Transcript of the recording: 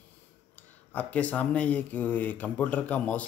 आपके सामने एक कंप्यूटर का माउस।